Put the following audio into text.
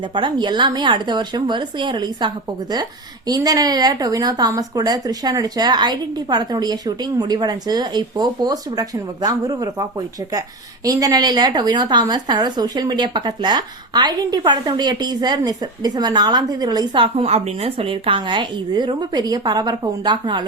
இந்த படம் எல்லாமே அடுத்த வருஷம் வரிசையா ரிலீஸ் ஆக போகுது. இந்த நிலையில டொவினோ தாமஸ் கூட த்ரிஷா நடிச்ச ஐடென்டி படத்தினுடைய ஷூட்டிங் முடிவடைஞ்சு இப்போ post production work தான் விறுவிறுப்பா போயிட்டு இருக்கு. இந்த நிலையில டொவினோ தாமஸ் தன்னோட சோசியல் மீடியா பக்கத்துல ஐடென்டி படத்தினுடைய டீசர் டிசம்பர் 4ஆம் தேதி ரிலீஸ் ஆகும் அப்படின்னு சொல்லியிருக்காங்க. இது ரொம்ப பெரிய பரபரப்பை உண்டாக்குனாலும்.